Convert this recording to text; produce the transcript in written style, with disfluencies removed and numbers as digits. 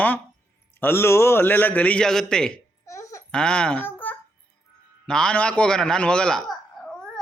ಅಲ್ಲೆಲ್ಲ ಗಲೀಜಾಗುತ್ತೆ. ಹಾಂ, ನಾನು ಯಾಕೆ ಹೋಗೋಣ? ನಾನು ಹೋಗಲ್ಲ.